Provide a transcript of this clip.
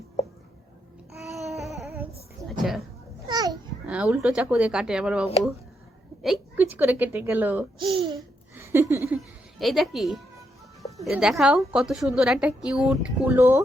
আচ্ছা, উল্টো চাকু দিয়ে কাটে আমার বাবু। এই কুচ করে কেটে গেল। এইটা কি? দেখাও কত সুন্দর একটা কিউট কুলো।